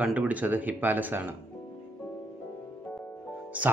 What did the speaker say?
കണ്ടുപിടിച്ചത് ഹിപ്പാലസ് ആണ്.